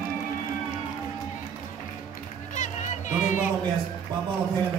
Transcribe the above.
No niin, valomies, valot helvettiin.